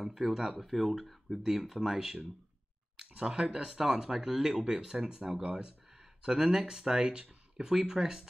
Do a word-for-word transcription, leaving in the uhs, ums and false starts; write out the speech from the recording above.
and filled out the field with the information. So I hope that's starting to make a little bit of sense now, guys. So the next stage, if we pressed